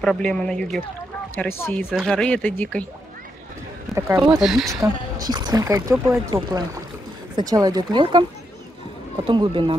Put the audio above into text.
Проблемы на юге России из-за жары этой дикой. Такая вот водичка чистенькая, теплая-теплая. Сначала идет мелко, потом глубина.